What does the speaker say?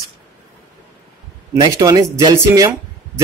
Next one is gelsemium.